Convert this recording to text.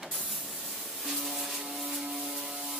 (no speech)